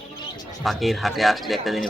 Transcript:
পাখির হাটে আসলে একটা জিনিস।